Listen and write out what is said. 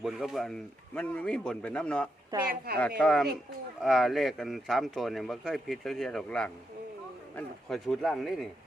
บนก็อันมันมีบนเป็นน้ำเนาะ จ้ะ แม่นค่ะแม่น ก็ เลขปู เลขกันสามตัวเนี่ยบ่เคยผิดจักเที่ยดอกล่าง อืม มันข่อยสูตรล่างนี่นี่